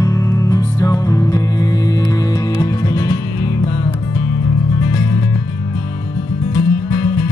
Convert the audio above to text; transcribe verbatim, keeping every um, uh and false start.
Tombstone they came out.